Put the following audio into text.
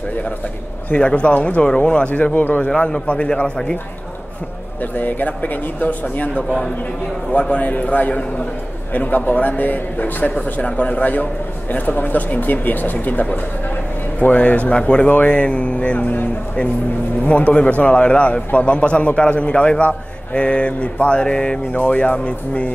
Llegar hasta aquí. Sí, ha costado mucho, pero bueno, así es el fútbol profesional, no es fácil llegar hasta aquí. Desde que eras pequeñito, soñando con jugar con el Rayo en un campo grande, de ser profesional con el Rayo, en estos momentos, ¿en quién piensas? ¿En quién te acuerdas? Pues me acuerdo en un montón de personas, la verdad. Van pasando caras en mi cabeza, mis padres, mi novia, mi